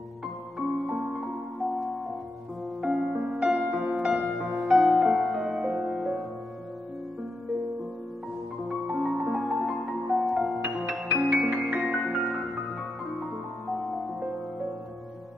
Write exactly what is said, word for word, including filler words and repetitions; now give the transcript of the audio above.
(no speech)